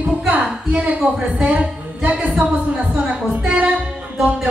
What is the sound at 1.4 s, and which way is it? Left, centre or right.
Speech, centre.